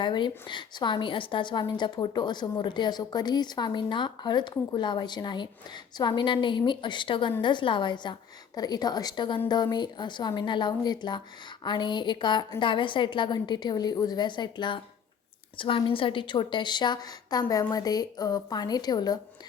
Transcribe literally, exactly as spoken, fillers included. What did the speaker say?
ज्यावेळी स्वामी असतात, स्वामींचा फोटो असो, मूर्ती असो, कधीही स्वामींना हळद कुंकू लावायची नाही. स्वामींना नेहमी अष्टगंधच लावायचा. तर इथं अष्टगंध मी स्वामींना लावून घेतला आणि एका डाव्या साईडला घंटी ठेवली, उजव्या साईडला स्वामींसाठी छोट्याशा तांब्यामध्ये पाणी ठेवलं.